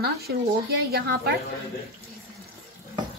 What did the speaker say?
शुरू हो गया यहाँ पर।